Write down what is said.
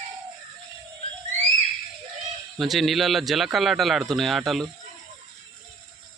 మంచి నీళ్ళల్లో జలకళాటలు ఆడుతున్నాయి ఆటలు.